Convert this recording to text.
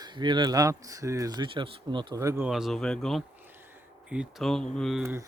Wiele lat życia wspólnotowego, oazowego i to.